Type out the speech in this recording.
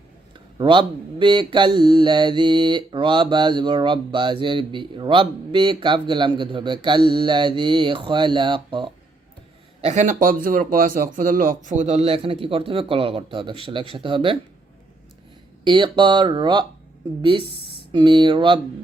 রব্বি কাল্লাযী, রবা জবর রব্বা জের বি, রব্বি কাফ গেলামকে ধরবে, কাল্লাযী খালাক। এখানে কফ জবর ক আছে, অক্ফ ধরলে, অক্ফ ধরলে এখানে কি করতে হবে? কলল করতে হবে, একসাথে একসাথে হবে। ইকরা বিসমি।